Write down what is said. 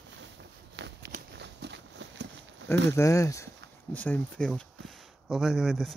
Over there, the same field. Although the